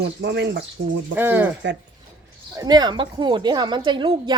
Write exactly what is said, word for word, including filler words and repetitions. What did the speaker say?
ดบ่แม่นบักกูดบักกูดก็ เนี่ยบักหูดเนี่ยค่ะ มันจะลูกใหญ่